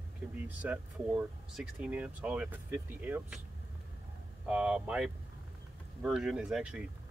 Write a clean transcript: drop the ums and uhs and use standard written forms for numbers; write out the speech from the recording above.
Can be set for 16 amps all the way up to 50 amps. My version is actually